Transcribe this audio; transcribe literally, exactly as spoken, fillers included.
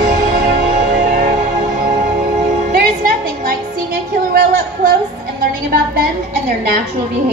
There is nothing like seeing a killer whale up close and learning about them and their natural behavior.